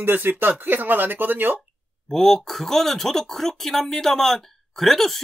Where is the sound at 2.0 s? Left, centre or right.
Centre.